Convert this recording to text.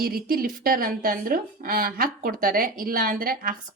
ಈ ರೀತಿ ಲಿಫ್ಟರ್ ಅಂತಂದ್ರು ಹಾಕ್ಕೊಡ್ತಾರೆ, ಇಲ್ಲ ಅಂದರೆ.